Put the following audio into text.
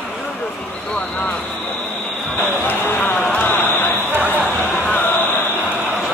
いろいろそうやな。